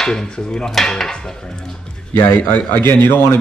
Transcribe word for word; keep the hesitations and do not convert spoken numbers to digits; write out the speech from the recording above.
Fittings, because we don't have the right stuff right now. Yeah, I, I, again, you don't want to.